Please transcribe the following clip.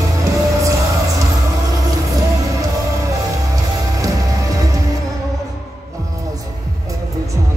Lies every time.